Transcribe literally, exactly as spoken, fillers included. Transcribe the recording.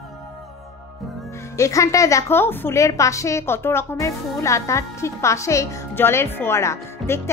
এখানটায় দেখো ফুলের পাশে কত রকমের ফুল, আর তার ঠিক পাশেই জলের ফোয়ারা দেখতে।